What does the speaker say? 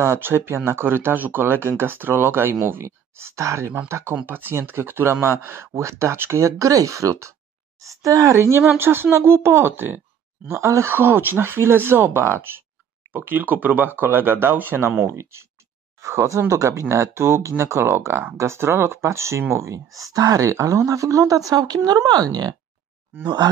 Zaczepia na korytarzu kolegę gastrologa i mówi: stary, mam taką pacjentkę, która ma łechtaczkę jak grejpfrut. Stary, nie mam czasu na głupoty. No ale chodź, na chwilę zobacz. Po kilku próbach kolega dał się namówić. Wchodzą do gabinetu ginekologa. Gastrolog patrzy i mówi: stary, ale ona wygląda całkiem normalnie. No ale